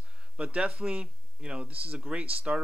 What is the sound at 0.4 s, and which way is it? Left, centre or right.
Speech, right.